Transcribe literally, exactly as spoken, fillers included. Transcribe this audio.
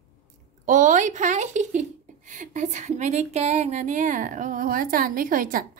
โอ้ยไพ่ อาจารย์ไม่ได้แกล้งนะเนี่ยโอ้อาจารย์ไม่เคยจัด